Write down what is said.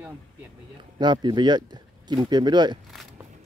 เปลี่ยนไปเยอะ หน้าเปลี่ยนไปเยอะกลิ่นเปลี่ยนไปด้วย